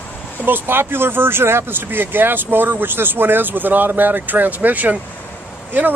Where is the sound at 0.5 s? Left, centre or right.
Right.